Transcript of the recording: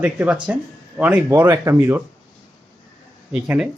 দেখতে পাচ্ছেন অনেক বড় একটা মিরর এখানে।